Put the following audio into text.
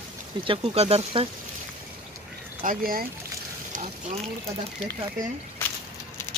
ये चक्कू का दरख्त है। आगे आए, आपको अंगूर का दरख्त दिखाते हैं।